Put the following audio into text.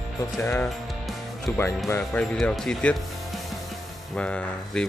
Shop sẽ chụp ảnh và quay video chi tiết và review.